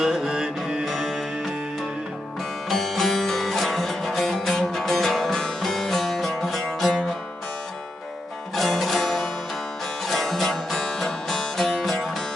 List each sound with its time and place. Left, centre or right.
0.0 s music: centre
0.9 s music: centre
2.6 s music: centre
8.5 s music: centre